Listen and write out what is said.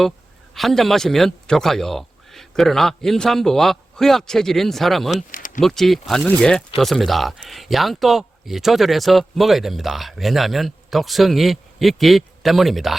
한 잔 마시면 좋고요. 그러나 임산부와 허약체질인 사람은 먹지 않는 게 좋습니다. 양도 조절해서 먹어야 됩니다. 왜냐하면 독성이 있기 때문입니다.